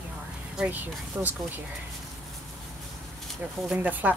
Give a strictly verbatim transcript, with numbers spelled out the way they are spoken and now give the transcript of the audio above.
Right here. Those go here. They're holding the flap.